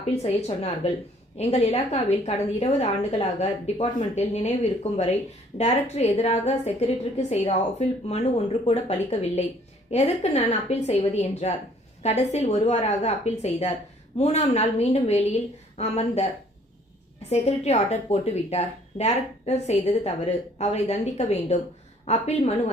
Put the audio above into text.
Appeal செய்யச் சொன்னார்கள். எங்கள் இலாக்காவில் கடந்த 20 ஆண்டுகளாக டிபார்ட்மென்டில் நினைவு இருக்கும் வரை டைரக்டர் எதிராக செக்ரட்டரிக்கு செய்த அப்பீல் மனு ஒன்று கூட பலிக்கவில்லை. எதற்கு நான் அப்பீல் செய்வது என்றார். கடைசியில் ஒருவாறாக அப்பீல் செய்தார். மூணாம் நாள் மீண்டும் வேலையில் அமர்ந்த செக்ரட்டரி ஆர்டர் போட்டு விட்டார். டைரக்டர் செய்தது தவறு. அவரை தண்டிக்க வேண்டும். அப்பீல் மனு.